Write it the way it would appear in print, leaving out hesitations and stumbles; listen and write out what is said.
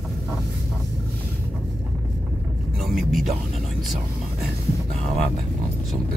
Non mi bidonano, insomma. No, vabbè, sono per